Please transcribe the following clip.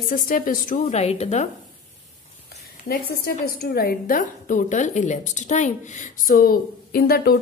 Next step is to write the total elapsed time. So in the total